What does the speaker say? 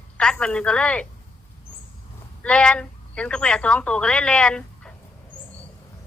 กัดวันนี้ก็เลย แลนเห็นกับแก่สองตัวก็เลยแลน